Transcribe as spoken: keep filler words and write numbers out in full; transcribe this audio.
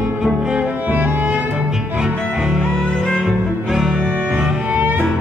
(no speech)